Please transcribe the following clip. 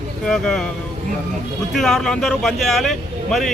వృత్తిదారులు అందరూ బంద్ చేయాలి. మరి.